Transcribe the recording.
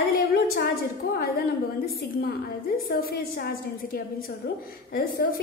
அதில் எவ்வளோ சார்ஜ் இருக்கோ அதுதான் நம்ம வந்து சிக்மா, அதாவது surface charge density அப்படின்னு சொல்கிறோம். அதாவது சர்ஃபேஸ்.